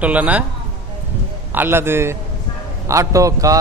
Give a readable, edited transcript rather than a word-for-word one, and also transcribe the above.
உள்ளன அல்லது auto car.